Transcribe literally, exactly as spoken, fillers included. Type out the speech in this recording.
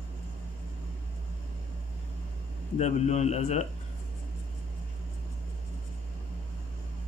ده باللون الأزرق.